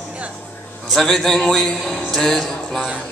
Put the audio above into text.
Of everything we did blind.